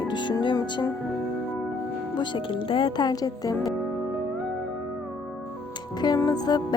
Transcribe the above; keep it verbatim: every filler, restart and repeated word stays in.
Düşündüğüm için bu şekilde tercih ettim. Kırmızı.